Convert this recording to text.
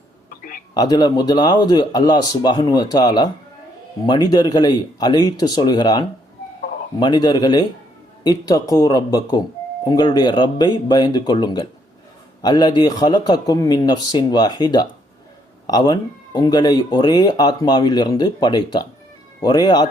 அதில் முதலாவது அல்லாஹ் சுப்ஹானஹு வ தஆலா மனிதர்களை அழைத்து சொல்கிறான், மனிதர்களே, இத்தகூ ரப்பக்கும், உங்களுடைய ரப்பை பயந்து கொள்ளுங்கள். அல்லதி ஹலகக்கும் மின் நஃப்ஸின் வாஹிதா, அவன் உங்களை ஒரே ஆத்மாவிலிருந்து படைத்தான். ஒரே.